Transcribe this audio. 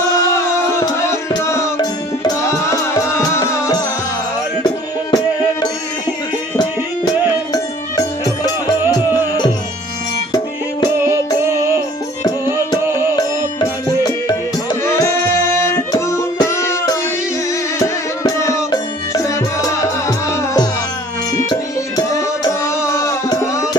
আর তুমি বিনে সেবা দিব বল কারে।